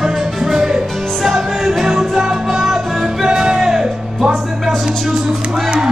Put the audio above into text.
Seven Hills down by the bed. Boston, Massachusetts, please.